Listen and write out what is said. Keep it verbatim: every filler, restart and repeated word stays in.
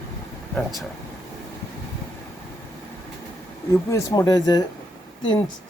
আচ্ছা, ইউপিএস মোডে যে তিন।